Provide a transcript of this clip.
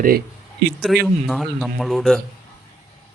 ഇത്രയും നാൾ നമ്മളോട്.